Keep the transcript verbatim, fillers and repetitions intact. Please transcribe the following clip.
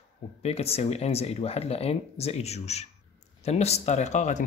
و b كتساوي n زائد واحد على n زائد جوج. إذا نفس الطريقة غادي.